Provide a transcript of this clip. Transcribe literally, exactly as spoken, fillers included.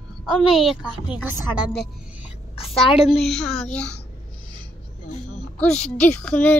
और मैं ये काफी घसाड़ा दे घसाड़ में आ गया, कुछ दिखने।